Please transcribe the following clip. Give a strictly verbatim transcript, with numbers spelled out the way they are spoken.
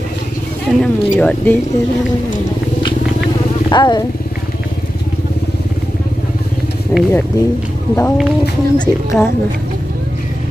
Cái này mình giọt đi thế ờ giọt đi đâu không chịu ca nữa.